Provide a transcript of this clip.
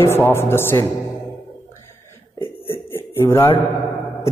Of the cell. Ebrard.